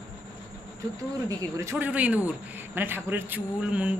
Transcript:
চতুর্দিকে করে ছোট ছোট ইঁদুর, মানে ঠাকুরের চুল মুন্ডু।